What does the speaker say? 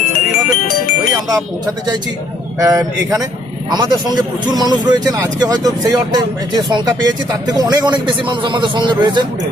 শারীরিকভাবে প্রস্তুত হয়েই আমরা পৌঁছাতে চাইছি এখানে। আমাদের সঙ্গে প্রচুর মানুষ রয়েছেন। আজকে হয়তো সেই অর্থে যে সংখ্যা পেয়েছি তার থেকে অনেক অনেক বেশি মানুষ আমাদের সঙ্গে রয়েছেন।